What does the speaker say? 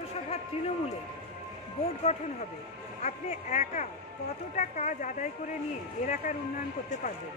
পৌরসভা তৃণমূলে বোর্ড গঠন হবে, আপনি একা কতটা কাজ আদায় করে নিয়ে এলাকার উন্নয়ন করতে পারবেন?